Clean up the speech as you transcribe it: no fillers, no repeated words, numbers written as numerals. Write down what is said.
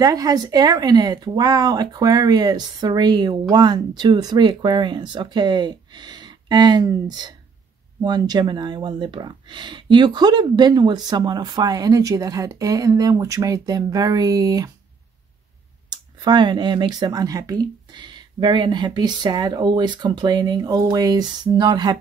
That has air in it. Wow, Aquarius, 3, 1, 2, 3 Aquarians. Okay. And 1 Gemini, 1 Libra. You could have been with someone of fire energy that had air in them, which made them very... Fire and air makes them unhappy. Very unhappy, sad, always complaining, always not happy.